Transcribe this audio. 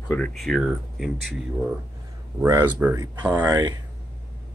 Put it here into your Raspberry Pi.